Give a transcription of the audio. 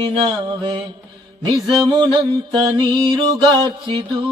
నావే నిజమునంత నీరుగార్చి.